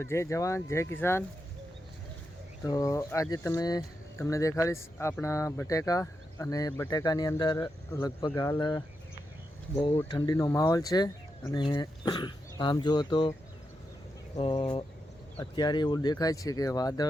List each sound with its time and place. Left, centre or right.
0.0 s speech: centre
2.6 s speech: centre
14.3 s speech: left